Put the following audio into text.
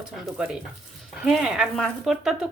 পছন্দ করে। হ্যাঁ, আর মাছ ভর্তা তো।